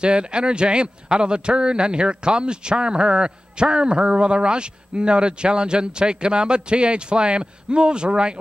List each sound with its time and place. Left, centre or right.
0.0 s a man's voice: right